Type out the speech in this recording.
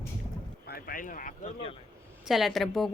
चला तर बघू.